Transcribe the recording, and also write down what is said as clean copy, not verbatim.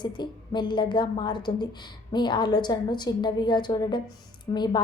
పరిస్థితి మెల్లగా మారుతుంది. మీ ఆలోచనను చిన్నవిగా చూడడం, మీ.